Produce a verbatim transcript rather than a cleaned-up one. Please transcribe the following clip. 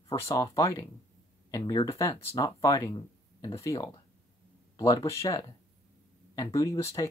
foresaw fighting in mere defense, not fighting in the field. Blood was shed, and booty was taken.